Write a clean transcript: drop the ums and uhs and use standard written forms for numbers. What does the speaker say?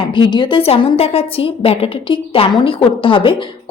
ভিডিওতে যেমন দেখাচ্ছি ব্যাটারটা ঠিক তেমনই করতে হবে।